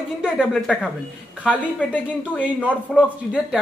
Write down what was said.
কিন্তু এই ট্যাবলেটটা খাবেন। খালি পেটে কিন্তু এই নরফ্লক্স টিজেড।